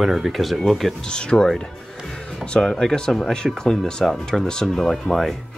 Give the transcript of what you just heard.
Winter because it will get destroyed. So I guess I should clean this out and turn this into like my